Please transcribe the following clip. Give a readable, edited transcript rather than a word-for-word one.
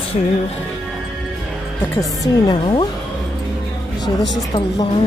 To the casino. So this is the long